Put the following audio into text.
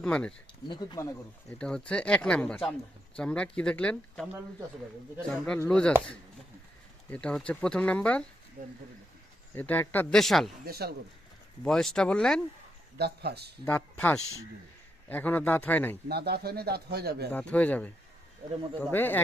মানের। নিখুঁত মানে গরু। এটা হচ্ছে এক নাম্বার। চামড়া। চামড়া কি দেখলেন? চামড়া লুজ আছে ভাই, যেখানে চামড়া লুজ আছে। এটা হচ্ছে প্রথম নাম্বার। দেন গরু দেখেন। এটা একটা দেশাল। দেশাল গরু। বয়সটা বললেন? দাঁত ফাঁস। দাঁত ফাঁস, এখনো দাঁত হয় নাই? না, দাঁত হয়নি, দাঁত হয়ে যাবে আর কি। দাঁত হয়ে যাবে। এর মধ্যে তবে।